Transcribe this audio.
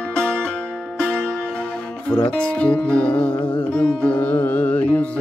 Fırat kenarında.